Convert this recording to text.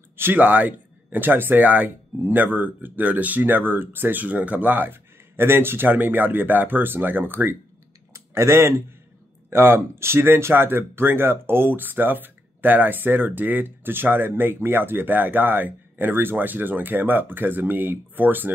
She lied and tried to say that she never said she was going to come live. And then she tried to make me out to be a bad person, like I'm a creep. And then she then tried to bring up old stuff that I said or did to try to make me out to be a bad guy. And the reason why she doesn't want to come up because of me forcing her.